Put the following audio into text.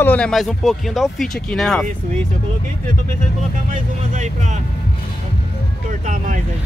Falou, né? Mais um pouquinho dá o fit aqui, né, Rafa? Isso. Eu coloquei três. Tô pensando em colocar mais umas aí pra tortar mais aí.